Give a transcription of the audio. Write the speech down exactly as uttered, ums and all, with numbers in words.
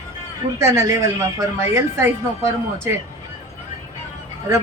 કુર્તાના લેવલમાં ફરમા, એલ સાઇઝનો ફરમો છે.